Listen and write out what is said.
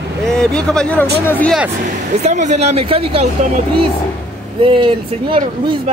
Bien, compañeros, buenos días. Estamos en la mecánica automotriz del señor Luis.